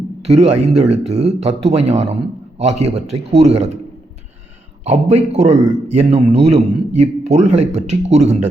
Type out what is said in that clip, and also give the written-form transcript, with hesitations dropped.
திரு ஐந்தெழுத்து, தத்துவ ஞானம் ஆகியவற்றை கூறுகிறது. ஔவைக்குறள் என்னும் நூலும் இப்பொருள்களைப் பற்றி கூறுகின்றது.